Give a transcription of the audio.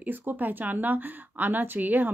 इसको पहचानना आना चाहिए।